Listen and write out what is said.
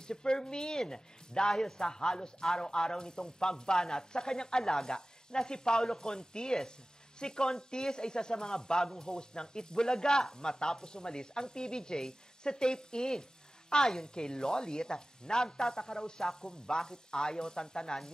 Si Fermin dahil sa halos araw-araw nitong pagbanat sa kanyang alaga na si Paolo Contis. Si Contis ay isa sa mga bagong host ng Eat Bulaga matapos umalis ang TVJ sa Tape Inc. Ayon kay Lolit, nagtataka raw siya kung bakit ayaw tantanan.